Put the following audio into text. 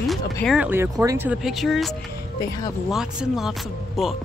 Apparently, according to the pictures, they have lots and lots of books.